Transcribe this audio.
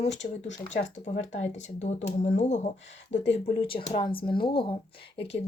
Тому що ви дуже часто повертаєтеся до того минулого, до тих болючих ран з минулого, які